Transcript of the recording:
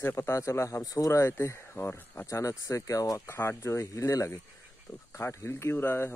से पता चला हम सो रहे थे और अचानक से क्या हुआ, खाट जो है हिलने लगे। तो खाट हिल क्यों रहा है?